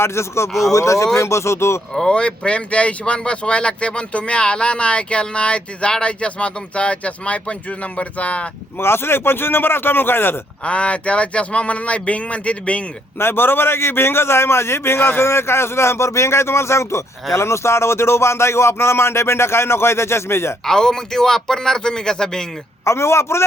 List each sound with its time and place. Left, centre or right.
0.0 s a man's voice: left
0.7 s speech: left
1.2 s a man's voice: left
2.0 s speech: centre
8.8 s a man's voice: left
10.7 s speech: left
13.1 s a man's voice: left
20.7 s a man's voice: centre
22.8 s a man's voice: left